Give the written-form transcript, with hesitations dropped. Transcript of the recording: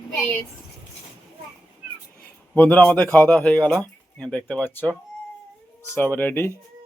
বন্ধুরা, আমাদের খাওয়া দাওয়া হয়ে গেল, এখানে দেখতে পাচ্ছ সব রেডি।